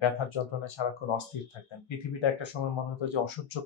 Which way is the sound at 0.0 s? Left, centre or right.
Left.